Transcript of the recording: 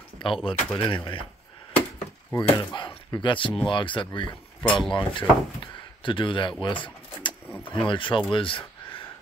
outlet. But anyway, we've got some logs that we brought along to do that with. The only trouble is